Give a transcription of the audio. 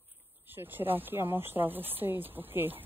Deixa eu tirar aqui, ó, mostrar a vocês, porque...